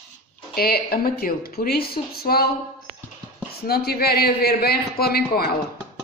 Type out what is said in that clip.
É a Matilde. Por isso, pessoal, se não tiverem a ver bem, reclamem com ela.